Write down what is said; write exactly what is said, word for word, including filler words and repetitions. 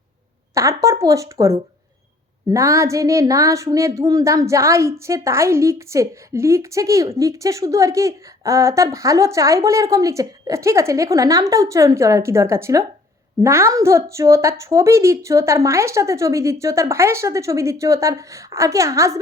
তারপর পোস্ট করো। না জেনে না শুনে দুমদাম যা ইচ্ছে তাই লিখছে। লিখছে কি লিখছে শুধু আর কি তার ভালো চাই বলে এরকম লিখছে। ঠিক আছে, লেখো না, নামটা উচ্চারণ করার কি দরকার ছিল? নাম ধরছো, তার ছবি দিচ্ছ, তার মায়ের সাথে ছবি দিচ্ছ, তার ভাইয়ের সাথে ছবি দিচ্ছ, তার আর কি হাজব্যান্ড।